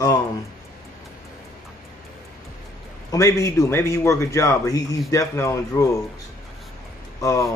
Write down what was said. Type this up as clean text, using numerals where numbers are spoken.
Or maybe he do. Maybe he work a job, but he's definitely on drugs.